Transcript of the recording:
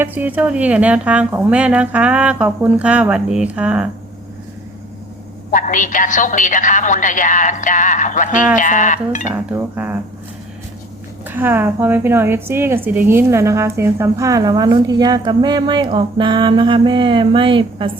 FC โชคดีกับแนวทางของแม่นะคะ ขอบคุณค่ะสวัสดีค่ะ สวัสดีจ้าโชคดีนะคะ มนทยาจ้าสวัสดี ค่ะ จ้า สาธุสาธุค่ะ ค่ะพอแม่พี่น้อง FC กับสิได้ยินแล้วนะคะ เสียงสัมภาษณ์แล้วว่านนทิยากับแม่ไม่ออกนามนะคะ แม่ไม่ประ